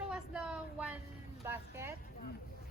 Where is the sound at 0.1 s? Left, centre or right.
Centre.